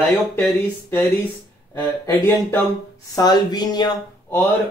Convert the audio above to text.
Dryopteris, Pteris, Adiantum, Salvinia और